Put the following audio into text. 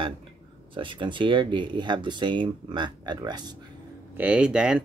So as you can see here, they have the same MAC address. Okay, then